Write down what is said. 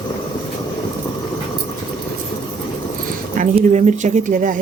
आणि हिरव्या मिरच्या घेतलेल्या आहेत.